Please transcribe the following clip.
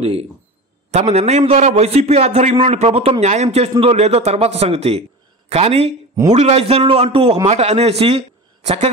తమ నిర్ణయం ద్వారా వైసీపీ ఆధ్వర్యంలోని ప్రభుత్వం న్యాయం చేస్తుందో లేదో తర్వాత సంగతి. కానీ మూడు రాజధానులు అంటూ ఒక మాట అనేసి చక్కగా.